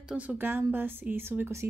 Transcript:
En su canvas y sube cositas.